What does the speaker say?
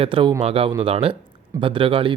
ക്ഷേത്രവുമാകാവുന്നതാണ്. Bhadrakali.